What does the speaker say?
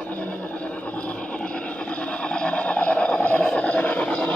(no speech)